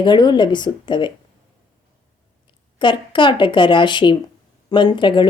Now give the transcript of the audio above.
ಲಭಿಸುತ್ತವೆ. ಕರ್ಕಾಟಕ ರಾಶಿ ಮಂತ್ರಗಳು.